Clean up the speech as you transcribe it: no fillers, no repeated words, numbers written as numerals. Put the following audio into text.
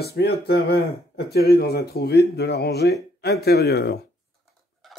Smith atterrit dans un trou vide de la rangée intérieure.